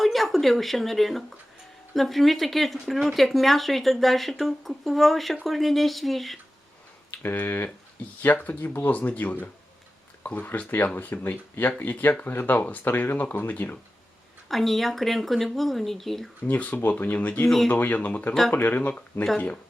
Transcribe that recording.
Дня ходилося на ринок. Наприклад, такі продукти, як м'ясо і так далі, то купувалося кожен день свіже. Як тоді було з неділею, коли в християн вихідний? Як виглядав старий ринок в неділю? А ніяк ринку не було в неділю. Ні в суботу, ні в неділю Ні. в довоєнному Тернополі ринок не діяв.